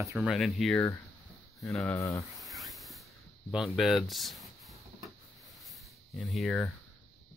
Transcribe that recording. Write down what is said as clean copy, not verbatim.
Bathroom right in here, and bunk beds in here.